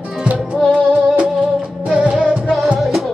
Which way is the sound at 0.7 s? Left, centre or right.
Right.